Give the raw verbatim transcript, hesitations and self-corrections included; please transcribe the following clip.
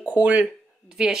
Cool dwieście.